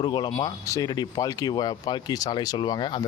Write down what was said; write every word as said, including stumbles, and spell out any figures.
ஊர்வலமாக ஷீரடி பால்கி பால்கி சாலை சொல்லுவாங்க. அந்த.